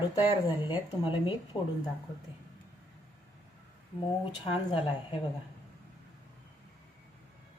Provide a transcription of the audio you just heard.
तयार झालेले आहेत. तुम्हाला मी एक फोडून दाखवते. मऊ छान झाला आहे, हे बघा.